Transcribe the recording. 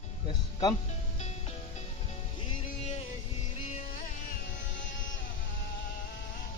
Yes, come.